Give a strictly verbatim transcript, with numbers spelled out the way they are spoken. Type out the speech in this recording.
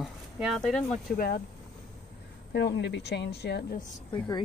Yeah, they didn't look too bad. They don't need to be changed yet, just regreased.